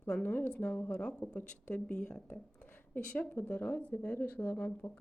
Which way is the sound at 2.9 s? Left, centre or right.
Left.